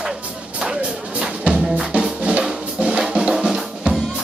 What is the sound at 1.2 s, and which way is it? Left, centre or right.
Music, right.